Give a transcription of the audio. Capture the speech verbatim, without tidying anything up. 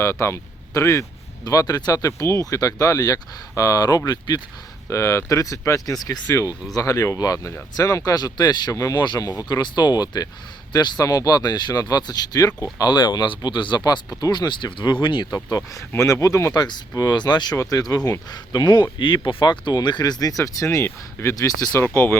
Там три, два тридцять плуг і так далі, як е, роблять під е, тридцять п'ять кінських сил взагалі обладнання. Це нам каже те, що ми можемо використовувати те ж саме обладнання, що на двадцять четвірку, але у нас буде запас потужності в двигуні. Тобто ми не будемо так сп- знащувати двигун. Тому і по факту у них різниця в ціні від двісті сорокової.